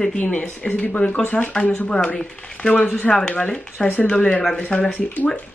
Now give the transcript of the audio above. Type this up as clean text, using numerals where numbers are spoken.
Calcetines, ese tipo de cosas. Ay, no se puede abrir. Pero bueno, eso se abre, ¿vale? O sea, es el doble de grande, se abre así.